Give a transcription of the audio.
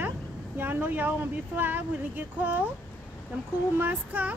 Y'all know y'all gonna be fly when it get cold. Them cool months come.